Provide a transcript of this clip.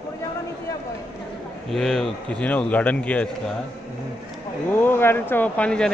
ये किसी ने उद्घाटन किया इसका। वो गाड़ी तो पानी जाने।